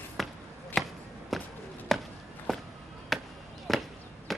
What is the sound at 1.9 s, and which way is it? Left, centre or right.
Walk, centre.